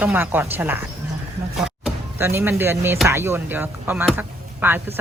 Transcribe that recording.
ต้องมาก่อนฉลาดนะคะมาก่อนตอนนี้มันเดือนเมษายนเดี๋ยวประมาณสักปลายพฤษ